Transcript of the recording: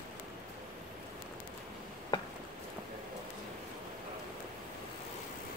(no speech)